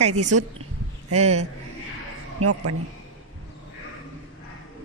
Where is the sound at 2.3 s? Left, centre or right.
Right.